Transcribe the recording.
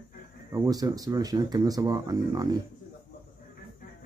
A b'o sɛbɛn siɲɛ 304.